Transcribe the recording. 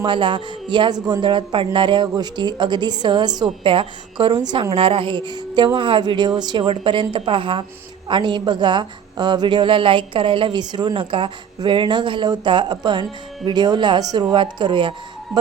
तुम्हाला याच गोंधळात पाडणाऱ्या गोष्टी अगदी सहज सोप्या करून सांगणार आहे. तेव्हा हा व्हिडिओ शेवटपर्यंत पहा आणि बघा, व्हिडिओला लाईक करायला विसरू नका. वेळ न घालवता आपण व्हिडिओला सुरुवात करूया.